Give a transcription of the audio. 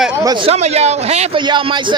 But some of y'all, half of y'all might say,